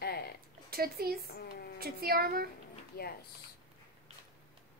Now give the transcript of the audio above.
Tootsie's? Tootsie armor? Yes.